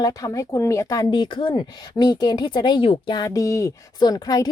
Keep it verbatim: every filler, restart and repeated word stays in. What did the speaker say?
และทำให้คุณมีอาการดีขึ้น มีเกณฑ์ที่จะได้หยูกยาดี ส่วนใครที่